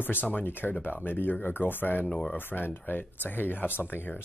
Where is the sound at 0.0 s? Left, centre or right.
Left.